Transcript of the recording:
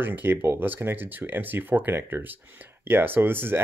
Charging cable that's connected to MC4 connectors. Yeah, so this is